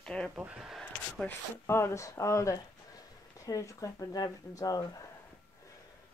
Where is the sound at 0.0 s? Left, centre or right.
Centre.